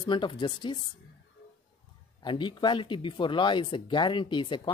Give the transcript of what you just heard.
Of justice and equality before law is a guarantee, is a